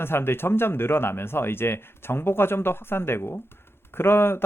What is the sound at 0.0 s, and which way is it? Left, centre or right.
Speech, left.